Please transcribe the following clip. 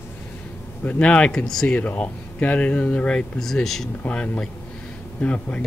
But now I can see it all. Got it in the right position finally. Now if I